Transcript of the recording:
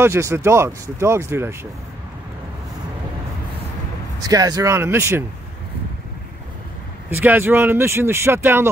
Just the dogs. The dogs do that shit. These guys are on a mission. These guys are on a mission to shut down the